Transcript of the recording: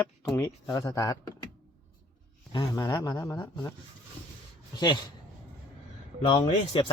ตรงนี้แล้วก็สตาร์ท มาแล้วมาแล้วมาแล้วมาแล้ว โอเค ลองดิเสียบ